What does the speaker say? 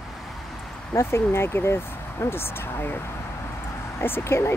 Nothing negative. I'm just tired. I said, can't I